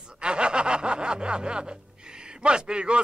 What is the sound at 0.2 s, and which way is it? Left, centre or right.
Music, right.